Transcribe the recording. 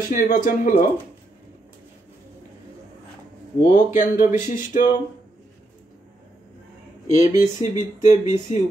নির্বাচন হলো ও কেন্দ্র বিশিষ্ট এবিসি বৃত্তে বিসি।